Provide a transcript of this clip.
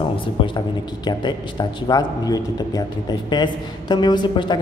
Você pode estar vendo aqui que até está ativado, 1080p a 30 fps. Também você pode estar